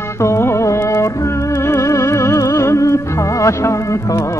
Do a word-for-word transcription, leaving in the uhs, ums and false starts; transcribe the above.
낯설은 타향.